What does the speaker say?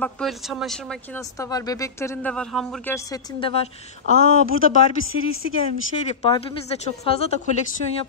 Bak böyle çamaşır makinesi de var. Bebeklerin de var. Hamburger setinde var. Aa, burada Barbie serisi gelmiş Elif. Barbie'miz de çok fazla da koleksiyon yap.